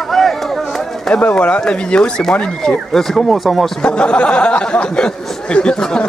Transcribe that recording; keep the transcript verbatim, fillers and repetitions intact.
Et ben voilà, la vidéo, c'est bon, elle est niquée. C'est comment ça marche?